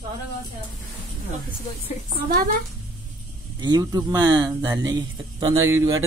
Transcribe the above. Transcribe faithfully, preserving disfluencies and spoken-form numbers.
बाबा। युट्युबमा हाल्ने कि चन्द्रगिरीबाट।